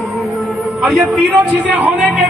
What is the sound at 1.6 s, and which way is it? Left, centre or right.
Speech, centre.